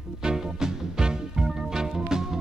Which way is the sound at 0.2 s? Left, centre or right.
Right.